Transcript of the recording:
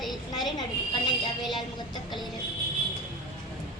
நறுநடும் கண்ணஞ்சா வேலால் முகத்த களிறு.